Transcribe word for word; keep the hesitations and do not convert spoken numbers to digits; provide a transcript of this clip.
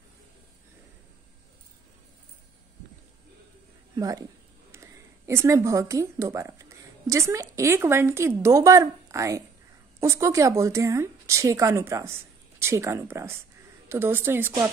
भारी, इसमें भ की दो बार, जिसमें एक वर्ण की दो बार आए उसको क्या बोलते हैं हम? छेकानुप्रास, छेकानुप्रास। तो दोस्तों इसको आप।